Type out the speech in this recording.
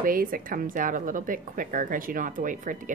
Ways it comes out a little bit quicker because you don't have to wait for it to get